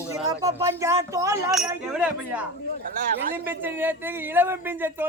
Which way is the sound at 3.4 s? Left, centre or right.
Centre.